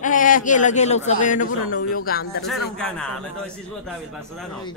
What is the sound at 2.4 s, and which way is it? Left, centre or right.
A man's voice, centre.